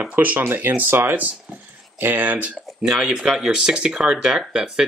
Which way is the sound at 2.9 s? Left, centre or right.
Centre.